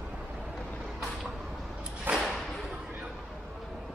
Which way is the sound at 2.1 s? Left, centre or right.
Right.